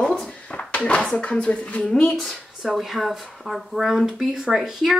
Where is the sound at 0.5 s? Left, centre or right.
Left.